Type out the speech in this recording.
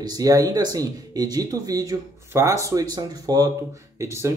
E ainda assim, edito o vídeo, faço edição de foto, edição